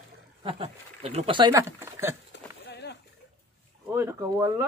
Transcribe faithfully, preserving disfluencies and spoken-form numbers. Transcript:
Naglupasay na. Uy, nakawala.